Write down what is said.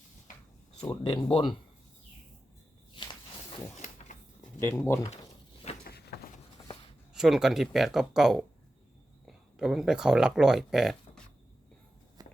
สูตรเด่นบน เด่นบน ชนกันที่8กับ9แต่มันไปเข้าหลักร้อย8